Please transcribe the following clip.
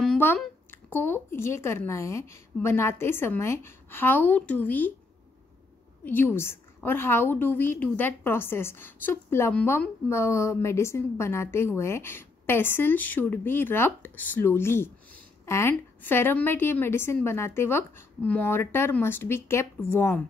Plumbum को ये करना है बनाते समय, how do we use और how do we do that process. So plumbum medicine बनाते हुए pestle should be rubbed slowly and ferrum met ये मेडिसिन बनाते वक्त mortar must be kept warm.